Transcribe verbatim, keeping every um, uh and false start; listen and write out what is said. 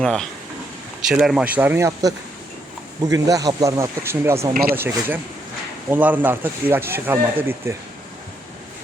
Çeler maçlarını yaptık. Bugün de haplarını attık. Şimdi birazdan onları da çekeceğim. Onların da artık ilaç işi kalmadı. Bitti.